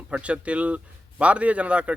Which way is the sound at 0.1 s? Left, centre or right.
Right.